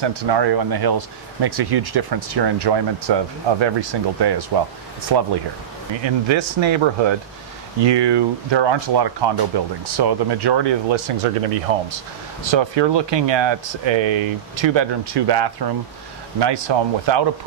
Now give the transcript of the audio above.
Centenario in the hills makes a huge difference to your enjoyment of every single day as well. It's lovely here. In this neighborhood, there aren't a lot of condo buildings, so the majority of the listings are going to be homes. So if you're looking at a two-bedroom, two-bathroom, nice home without a pool,